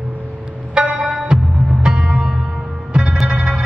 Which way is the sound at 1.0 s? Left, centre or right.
Centre.